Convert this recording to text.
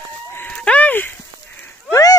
Ay!